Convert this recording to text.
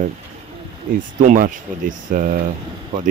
It's too much for this.